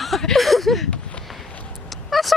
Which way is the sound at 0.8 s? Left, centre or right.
Left.